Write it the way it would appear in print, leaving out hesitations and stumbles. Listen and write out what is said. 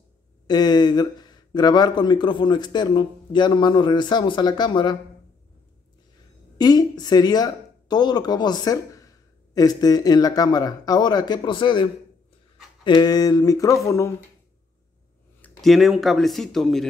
grabar con micrófono externo. Ya nomás nos regresamos a la cámara y sería todo lo que vamos a hacer en la cámara. Ahora, ¿qué procede? El micrófono tiene un cablecito, miren.